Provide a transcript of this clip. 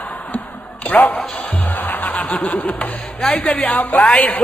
Blok. Ya jadi apa? Lain.